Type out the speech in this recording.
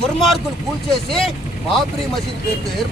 దుర్మార్గులు కూల్చేసి బాబ్రీ మసీద్ పేరుతో.